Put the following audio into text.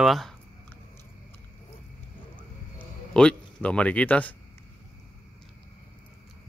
Uy, dos mariquitas.